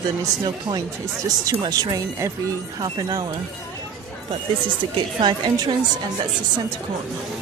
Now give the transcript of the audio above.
Then it's no point. It's just too much rain every half an hour. But this is the gate 5 entrance and that's the Centre Court.